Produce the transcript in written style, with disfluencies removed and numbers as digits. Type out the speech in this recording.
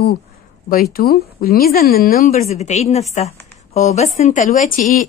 2 by 2. والميزة ان ال numbers بتعيد نفسها، هو بس انت دلوقتي إيه؟